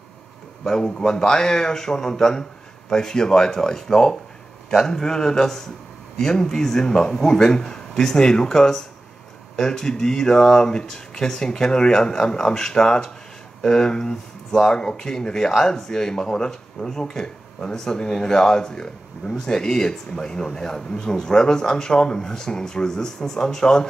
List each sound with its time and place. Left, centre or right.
0.7 s speech: centre